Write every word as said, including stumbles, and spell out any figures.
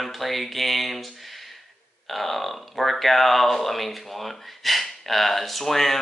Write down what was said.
Play games, um, work out, I mean, if you want, uh, swim.